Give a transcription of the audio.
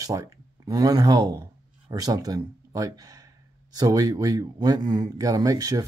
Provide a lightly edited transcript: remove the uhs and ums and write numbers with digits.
Like one hole or something. Like, so we went and got a makeshift.